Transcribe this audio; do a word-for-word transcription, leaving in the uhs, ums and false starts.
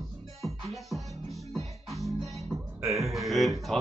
Ey. 그 전.